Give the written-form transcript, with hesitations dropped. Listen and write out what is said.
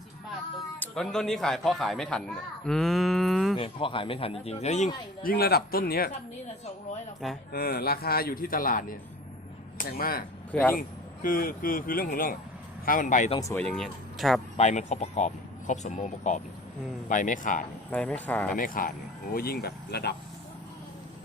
ต้นนี้ขายเพาะขายไม่ทันนะเนี่ย อืม เนี่ยเพาะขายไม่ทันจริงๆแล้วยิ่งระดับต้นเนี้ย ซ้ำนี้ละ200แล้ว นะ เออราคาอยู่ที่ตลาดเนี่ยแพงมาก เผื่อ ยิ่งคือเรื่องของเรื่องอะถ้ามันใบต้องสวยอย่างเงี้ย ครับ ใบมันครบประกอบ ครบสมองค์ประกอบเนี่ย อืม ใบไม่ขาดเนี่ย ใบไม่ขาด ใบไม่ขาดเนี่ยโอ้ยิ่งแบบระดับ